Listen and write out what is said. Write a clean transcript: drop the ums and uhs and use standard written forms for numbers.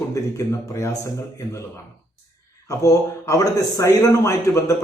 കൊണ്ടിരിക്കുന്ന പ്രയാസങ്ങൾ എന്നുള്ളതാണ്. അപ്പോൾ അവിടുത്തെ സൈറണുമായിട്ട് ബന്ധപ്പെട്ട